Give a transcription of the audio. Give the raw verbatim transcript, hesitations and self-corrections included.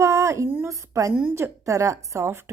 ಇನ್ನೂ ಸ್ಪಂಜ್ ಥರ ಸಾಫ್ಟ್.